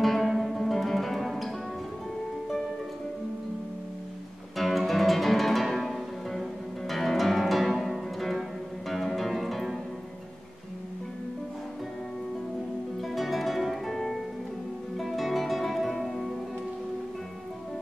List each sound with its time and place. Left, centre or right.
0.0 s music: centre
4.6 s music: centre
13.0 s music: centre